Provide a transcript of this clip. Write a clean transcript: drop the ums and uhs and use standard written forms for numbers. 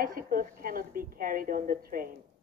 Bicycles cannot be carried on the train.